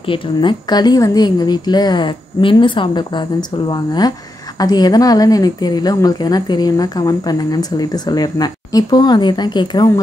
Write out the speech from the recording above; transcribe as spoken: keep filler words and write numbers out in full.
கேட்டிருந்தேன். களி வந்து எங்கள் வீட்டில் மென்று சாப்பிடக்கூடாதுன்னு சொல்லுவாங்க. அது எதனாலன்னு எனக்கு தெரியல. உங்களுக்கு எதனா தெரியும்னா கமெண்ட் பண்ணுங்கன்னு சொல்லிட்டு சொல்லியிருந்தேன். இப்போவும் அதே தான் கேட்குறேன். உங்கள்.